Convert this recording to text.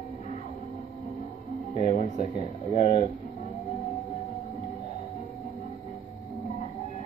Okay, 1 second. I gotta.